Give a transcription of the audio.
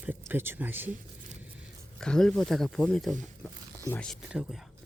배추 맛이 가을보다가 봄에도 맛있더라고요.